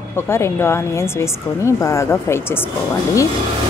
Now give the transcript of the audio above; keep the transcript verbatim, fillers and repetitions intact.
ఒక రెండు ఆనియన్స్ వేసుకొని బాగా ఫ్రై చేసుకోవాలి.